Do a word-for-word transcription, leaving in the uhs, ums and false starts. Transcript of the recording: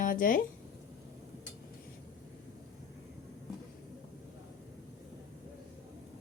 যায়।